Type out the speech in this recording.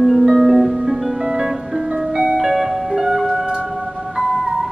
(no speech)